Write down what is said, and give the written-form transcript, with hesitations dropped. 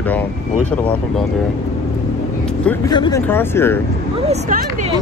Down. We should have walked from down there. So we can't even cross here. Where we standing?